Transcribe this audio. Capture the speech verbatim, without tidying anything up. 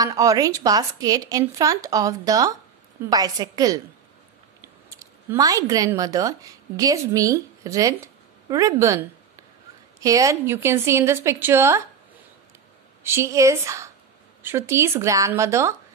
An orange basket in front of the bicycle. My grandmother gives me red ribbon. Here you can see in this picture, she is Shruti's grandmother.